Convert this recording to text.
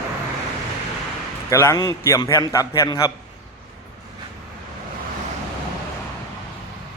กำลังเตรียมแผ่นตัดแผ่นครับ